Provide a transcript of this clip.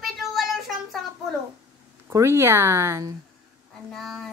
7, 8, 9, 10. Korean. Ana.